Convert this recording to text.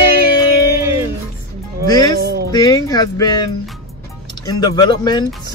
This thing has been in development.